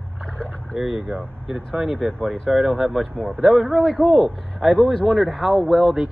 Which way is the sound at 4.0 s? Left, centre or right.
Right.